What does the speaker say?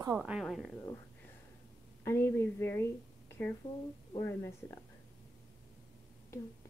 Call it eyeliner though. I need to be very careful or I mess it up. Don't.